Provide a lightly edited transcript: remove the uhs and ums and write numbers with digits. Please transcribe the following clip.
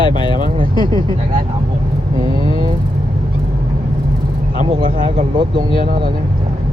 ได้ใหม่แล้วมั้งเนี่ย อยากได้36 36ราคาก็ลดลงเยอะเนาะตอนนี้